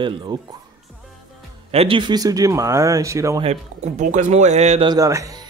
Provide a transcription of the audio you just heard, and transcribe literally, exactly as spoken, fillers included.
É louco. É difícil demais tirar um rap com poucas moedas, galera.